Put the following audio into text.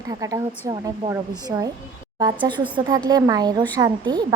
থাকাটা হচ্ছে অনেক বড় বিষয়। বাচ্চা সুস্থ থাকলে মায়েরও শান্তি।